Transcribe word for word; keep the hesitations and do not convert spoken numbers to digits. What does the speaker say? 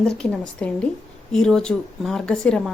అందరికీ నమస్తే అండి. ఈరోజు మార్గశిర.